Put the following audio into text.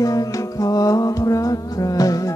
ย่งของรักใคร